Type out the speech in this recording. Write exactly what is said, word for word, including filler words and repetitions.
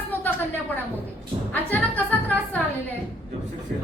नव्हता कन्यापडामध्ये, अचानक कसा त्रास झालेला आहे? जब से.